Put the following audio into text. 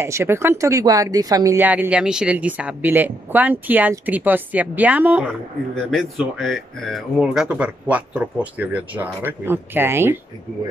Invece, per quanto riguarda i familiari, gli amici del disabile, quanti altri posti abbiamo? Allora, il mezzo è omologato per 4 posti a viaggiare, quindi due qui e due.